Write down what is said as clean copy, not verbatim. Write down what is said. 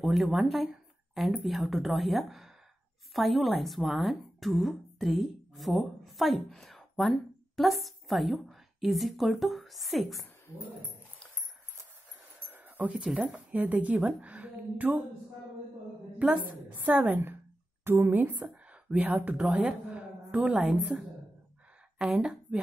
Only one line, and we have to draw here 5 lines. 1, 2, 3, 4, 5. 1 plus 5 is equal to 6. Okay children, here they given 2 plus 7. 2 means we have to draw here 2 lines and we